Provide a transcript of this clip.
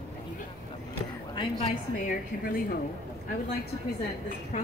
I'm Vice Mayor Kimberly Ho. I would like to present this